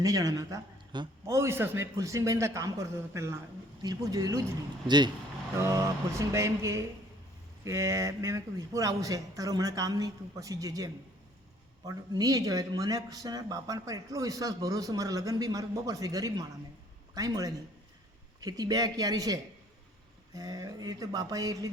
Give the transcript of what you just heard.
બંને જણા હતા. બહુ વિશ્વાસ. મેં ફુલસિંહભાઈને ત્યાં કામ કરતો હતો પહેલાં, વીરપુર જોયેલું જ નહીં. તો ફુલસિંહભાઈ એમ કે મેં કે વીરપુર આવું છે, તારો મને કામ નહીં, તું પછી જજે એમ. પણ નહીં જવાય તો મને છે ને બાપાના પર એટલો વિશ્વાસ, ભરોસો. મારા લગ્ન બી મારે બહુ પડશે, ગરીબ માણસ, મેં કાંઈ મળે નહીં, ખેતી બે ક્યારી છે. એ તો બાપાએ એટલી.